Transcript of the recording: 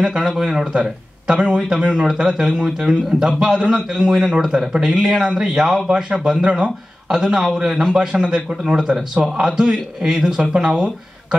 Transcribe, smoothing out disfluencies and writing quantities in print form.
ಕನ್ನಡ ಮೂವಿನ ನೋಡ್ತಾರೆ, ತಮಿಳ್ ಮೂವಿ ತಮಿಳ್ ನೋಡ್ತಾರೆ, ತೆಲುಗು ಮೂವಿ ತೆಲುಗು ಡಬ್ಬ ಆದ್ರೂ ತೆಲುಗು ಮೂವಿನ ನೋಡ್ತಾರೆ. ಬಟ್ ಇಲ್ಲಿ ಏನಂದ್ರೆ ಯಾವ ಭಾಷೆ ಬಂದ್ರೂ ಅದನ್ನ ಅವ್ರು ನಮ್ಮ ಭಾಷೆನ ಕೊಟ್ಟು ನೋಡ್ತಾರೆ. ಸೊ ಅದು ಇದು ಸ್ವಲ್ಪ ನಾವು.